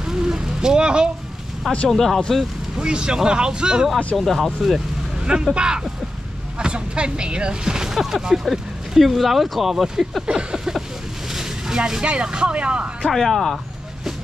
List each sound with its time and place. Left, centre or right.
0.0 s vehicle: centre
1.9 s speech: centre
2.8 s speech: right
4.2 s speech: centre
4.6 s speech: centre
5.2 s speech: right; by 10.2 s centre
10.2 s a sound: centre
11.3 s speech: centre
13.0 s speech: centre